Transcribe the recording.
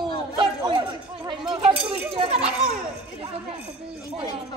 Tack så mycket!